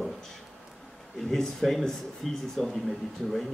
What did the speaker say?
In his famous thesis on the Mediterranean.